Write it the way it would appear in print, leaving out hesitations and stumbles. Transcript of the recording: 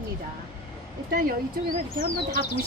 입니다. 일단 이쪽에서 이렇게 한번 다 보시.